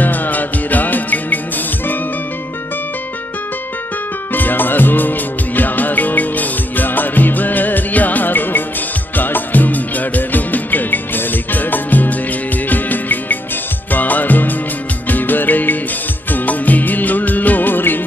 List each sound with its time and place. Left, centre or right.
0.0 s music: left
4.3 s music: left
16.3 s music of bollywood: left